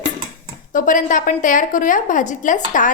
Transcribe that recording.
तोपर्यंत आपण तयार करूया भाजीतल्या स्टार.